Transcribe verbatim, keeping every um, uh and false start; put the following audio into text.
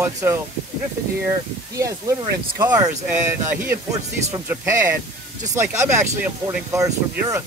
So Griffin here, he has Limerence cars, and uh, he imports these from Japan, just like I'm actually importing cars from Europe.